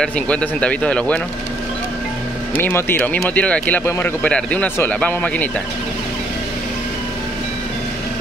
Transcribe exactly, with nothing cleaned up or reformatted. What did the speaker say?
cincuenta centavitos de los buenos. Mismo tiro, mismo tiro que aquí la podemos recuperar de una sola. Vamos, maquinita.